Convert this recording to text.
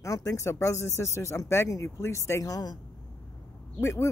I don't think so. Brothers and sisters, I'm begging you, please stay home.